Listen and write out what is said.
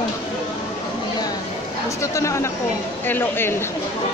Ayan. Gusto to ng anak ko. LOL.